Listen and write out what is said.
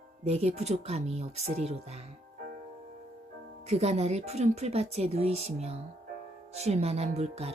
내게 부족함이 없으리로다. 그가 나를 푸른 풀밭에 누이시며 쉴만한 물가로.